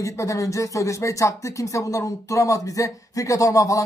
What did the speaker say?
Gitmeden önce sözleşmeyi çaktı. Kimse bunları unutturamaz bize. Fikret Orman falan.